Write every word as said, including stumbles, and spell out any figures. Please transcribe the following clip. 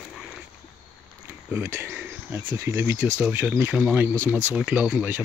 Gut, allzu viele Videos darf ich heute nicht mehr machen. Ich muss mal zurücklaufen, weil ich habe